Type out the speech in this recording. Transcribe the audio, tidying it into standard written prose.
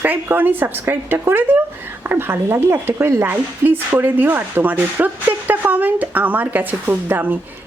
Subscribe করনি, সাবস্ক্রাইবটা করে দিও, আর ভালো লাগলে একটা করে লাইক প্লিজ করে দিও। আর তোমাদের প্রত্যেকটা কমেন্ট আমার কাছে খুব দামি।